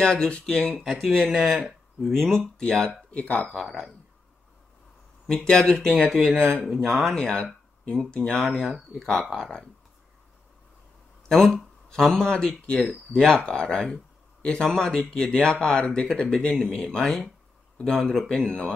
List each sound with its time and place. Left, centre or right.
0.0 s speech: centre
1.0 s speech: centre
2.3 s speech: centre
3.2 s speech: left
5.2 s speech: centre
6.0 s speech: centre
8.0 s speech: left
8.3 s speech: centre
11.2 s speech: centre